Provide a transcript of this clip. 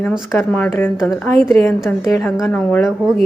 ನಮಸ್ಕಾರ ಮಾಡ್ರಿ ಅಂತಂದ್ರೆ ಆಯ್ತು ರೀ ಅಂತಂತೇಳಿ ಹಂಗೆ ನಾವು ಒಳಗೆ ಹೋಗಿ.